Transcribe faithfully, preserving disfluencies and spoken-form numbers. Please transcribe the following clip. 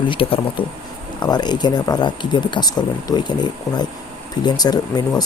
টাকার মতো। আবার এইখানে আপনারা কীভাবে কাজ করবেন, তো এখানে কোনায় ফ্রিল্যান্সার মেনু আছে।